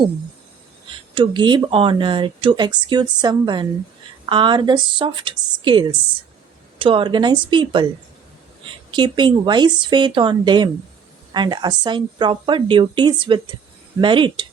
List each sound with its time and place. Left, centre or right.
1.1 s speech: centre